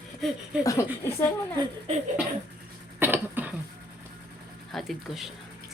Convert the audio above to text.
Isa mo na. Hatid ko siya.